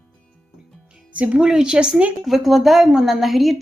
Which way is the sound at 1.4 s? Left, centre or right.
Centre.